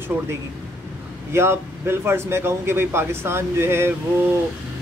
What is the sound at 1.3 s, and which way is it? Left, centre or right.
Speech, right.